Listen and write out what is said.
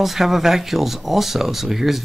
Have a vacuoles also. So here's